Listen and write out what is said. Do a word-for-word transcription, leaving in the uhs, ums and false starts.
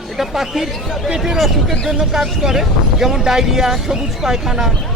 এটা পাখির পেটের অসুখের জন্য কাজ করে, যেমন ডায়রিয়া, সবুজ পায়খানা।